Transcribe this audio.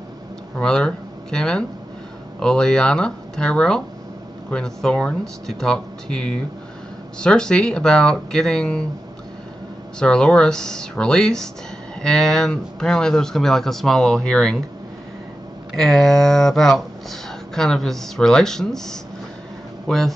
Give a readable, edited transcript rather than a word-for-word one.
Her mother came in, Olenna Tyrell, Queen of Thorns, to talk to Cersei about getting Sir Loras released, and apparently there's going to be like a small little hearing about kind of his relations with